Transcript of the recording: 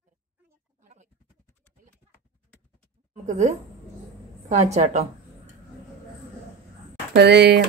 നമുക്കിത് കാച്ചാട്ടോ. അത്.